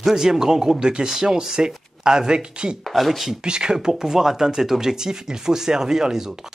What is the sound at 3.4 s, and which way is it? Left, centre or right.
Speech, right.